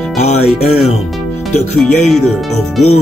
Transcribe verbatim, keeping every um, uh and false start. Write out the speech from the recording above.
I am the creator of worlds.